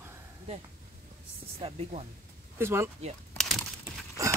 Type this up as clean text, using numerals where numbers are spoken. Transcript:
There. It's that big one. This one? Yeah.